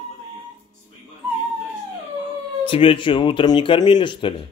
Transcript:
Тебя что, утром не кормили, что ли?